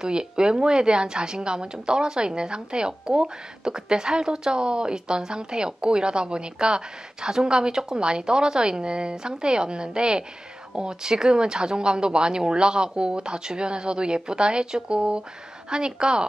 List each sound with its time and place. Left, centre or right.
0.0 s a woman's voice: right